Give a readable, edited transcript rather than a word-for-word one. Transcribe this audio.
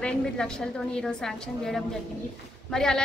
68 లక్షలతో ఈరోజు శాంక్షన్ చేయడం జరిగింది. మరి అలా.